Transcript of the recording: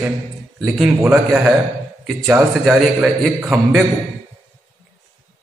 लेकिन बोला क्या है कि चाल से जा रही है एक खंबे को।